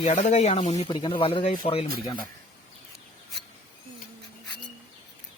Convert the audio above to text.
ഇടത് കൈയാണ് മുന്നിൽ പിടിക്കേണ്ടത്, വലത് കൈ പുറകിലും പിടിക്കേണ്ട.